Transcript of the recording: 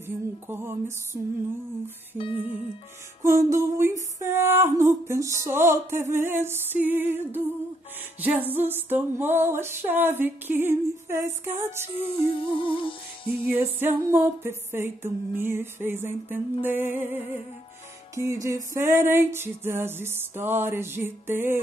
Um começo no fim. Quando o inferno pensou ter vencido, Jesus tomou a chave que me fez cativo. E esse amor perfeito me fez entender que, diferente das histórias de terror,